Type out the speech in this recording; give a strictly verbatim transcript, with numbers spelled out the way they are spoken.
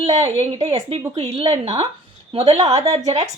இல்லை, என்கிட்ட SP book இல்லைன்னா முதல்ல ஆதார் ஜெராக்ஸ்.